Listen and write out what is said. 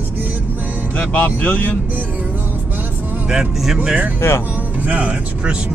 Is that Bob Dylan? That him there? Yeah. No, that's Chris.